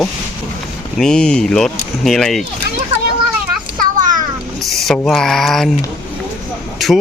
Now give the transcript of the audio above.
นี่รถ นี่อะไรอีก อันนี้เขาเรียกว่าอะไรนะ สว่าน สว่าน